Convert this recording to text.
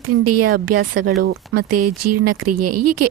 ತಿಂಡಿಯ ಅಭ್ಯಾಸಗಳು ಮತ್ತು ಜೀರ್ಣಕ್ರಿಯೆ, ಹೀಗೆ.